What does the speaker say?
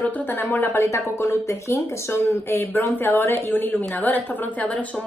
Por otro tenemos la paleta Coconut de Hin, que son bronceadores y un iluminador. Estos bronceadores son